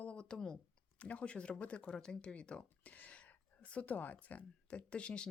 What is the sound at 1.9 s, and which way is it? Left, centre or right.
Speech, centre.